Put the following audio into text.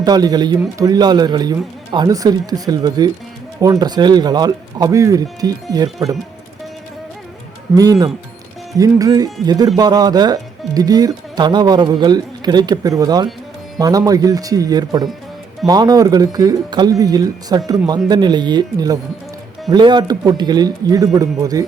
கூட்டாளிகளையும் தொழிலாளர்களையும் அனுசரித்து செல்வது போன்ற செயல்களால் அபிவிருத்தி ஏற்படும். மீனம். இன்று எதிர்பாராத திடீர் தனவரவுகள் கிடைக்கப்பெறுவதால் மனமகிழ்ச்சி ஏற்படும். மாணவர்களுக்கு கல்வியில் சற்று மந்த நிலையே நிலவும். விளையாட்டுப் போட்டிகளில் ஈடுபடும் போது.